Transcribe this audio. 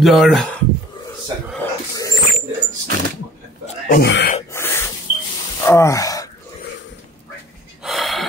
Done.